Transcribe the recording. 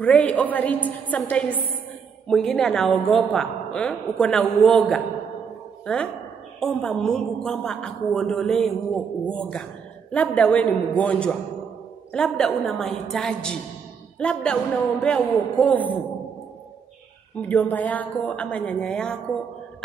Pray over it. Sometimes mwingine anaogopa, eh? Uko na uoga, eh? Omba Mungu kwamba akuondolee huo uoga. Labda we ni mgonjwa, labda una mahitaji, labda unaombea uokovu, mjomba yako ama nyanya yako.